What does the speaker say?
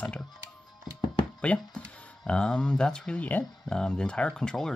Center. But yeah, that's really it. The entire controller.